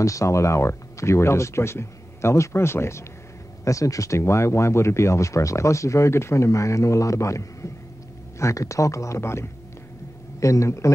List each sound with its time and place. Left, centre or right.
0.0 s speech: left
3.6 s speech: left